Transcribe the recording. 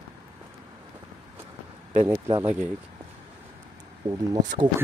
Benekli alageyik. Oğlum nasıl kokuyor?